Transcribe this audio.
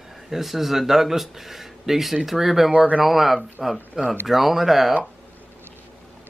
This is a Douglas DC-3 I've been working on. I've drawn it out.